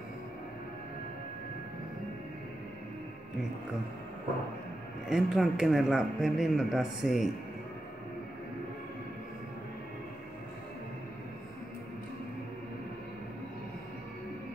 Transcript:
Ecco, entro anche nella pallina da 6.